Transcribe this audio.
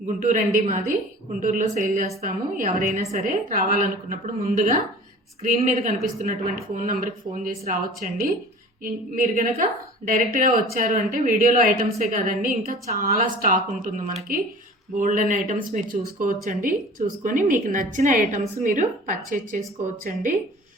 గుంటూరు అండి మాది. గుంటూరులో సేల్ చేస్తాము. ఎవరైనా సరే రావాలనుకున్నప్పుడు ముందుగా స్క్రీన్ మీద కనిపిస్తున్నటువంటి ఫోన్ నెంబర్కి ఫోన్ చేసి రావచ్చండి. మీరు కనుక డైరెక్ట్గా వచ్చారు అంటే వీడియోలో ఐటమ్సే కాదండి, ఇంకా చాలా స్టాక్ ఉంటుంది మనకి. బోల్డ్ అనే ఐటమ్స్ మీరు చూసుకోవచ్చండి. చూసుకొని మీకు నచ్చిన ఐటమ్స్ మీరు పర్చేజ్ చేసుకోవచ్చండి.